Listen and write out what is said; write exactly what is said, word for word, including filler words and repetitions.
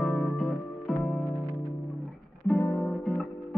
(no speech)